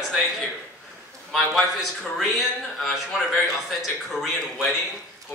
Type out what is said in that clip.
Thank you. My wife is Korean. She wanted a very authentic Korean wedding.